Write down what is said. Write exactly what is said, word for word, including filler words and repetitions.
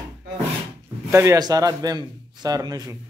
ته بیا سارات به هم سار نه شو.